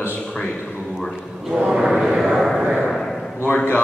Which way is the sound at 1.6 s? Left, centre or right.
Centre.